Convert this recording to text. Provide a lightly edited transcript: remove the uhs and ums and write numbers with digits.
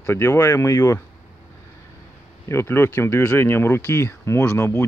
Одеваем ее. И вот легким движением руки можно будет.